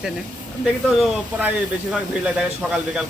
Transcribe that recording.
দেখি তো প্রায় বেশিরভাগ ভিড় লাগে থাকে সকাল বিকাল।